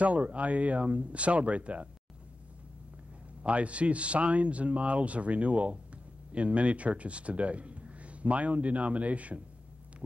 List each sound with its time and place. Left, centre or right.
0.0 s speech: right
3.4 s speech: right